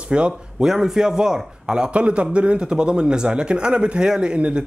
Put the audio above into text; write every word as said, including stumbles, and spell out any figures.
التصفيات ويعمل فيها فار، على أقل تقدير ان انت تبقى ضامن النزاهة. لكن أنا بيتهيألي ان.